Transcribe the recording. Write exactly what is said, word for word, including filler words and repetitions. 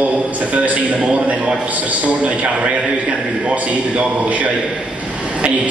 It's the first thing in the morning, they're like sorting each other out, who's going to be the boss here, the dog or the sheep. And you